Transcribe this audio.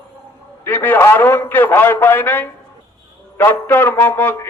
DB হারুনকে ভয় পায় নাই, ডক্টর মোহাম্মদ।